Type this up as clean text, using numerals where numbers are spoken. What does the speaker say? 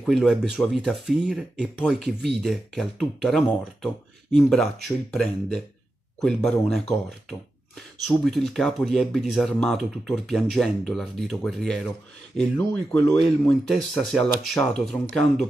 Quello ebbe sua vita a finire, e poi che vide che al tutto era morto, in braccio il prende quel barone accorto. Subito il capo gli ebbe disarmato, tuttor piangendo l'ardito guerriero, e lui quello elmo in testa si è allacciato, troncando.